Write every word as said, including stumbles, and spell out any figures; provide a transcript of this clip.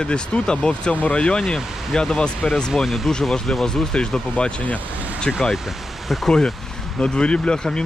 Десь тут або в цьому районі. Я до вас перезвоню. Дуже важлива зустріч. До побачення. Чекайте. Такое. На дворі, бляха, мінус.